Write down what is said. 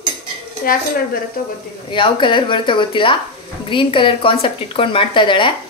ಯಾವ ಕಲರ್ ಬರುತ್ತೋ ಗೊತ್ತಿಲ್ಲ. ಯಾವ ಕಲರ್ ಬರುತ್ತೋ ಗೊತ್ತಿಲ್ಲ. Green colour concept ಇಟ್ಕೊಂಡು ಮಾಡ್ತಾ ಇದ್ದಾಳೆ.